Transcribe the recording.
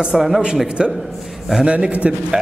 هنا واش نكتب؟ هنا نكتب.